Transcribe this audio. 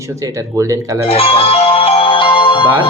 হচ্ছে এটার গোল্ডেন কালারের একটা বার।